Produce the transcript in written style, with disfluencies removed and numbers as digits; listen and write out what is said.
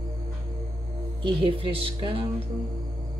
E refrescando.